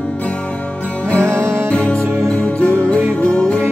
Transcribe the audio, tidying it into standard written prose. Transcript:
And into the river.